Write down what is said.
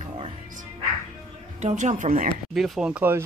Horns. Don't jump from there. Beautiful enclosure.